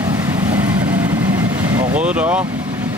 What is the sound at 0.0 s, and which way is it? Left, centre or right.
Vehicle, centre.